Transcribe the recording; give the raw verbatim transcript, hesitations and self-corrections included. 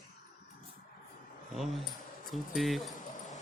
Ой, тут їх.